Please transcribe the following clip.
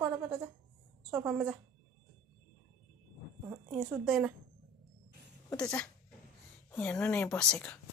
पर पर जा, सोफामा जा, यहाँ सुत्दैन, उता जा। यहाँ हेर्नु न, यहाँ बसेको।